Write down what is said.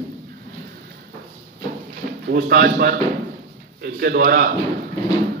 पूछताछ पर इनके द्वारा।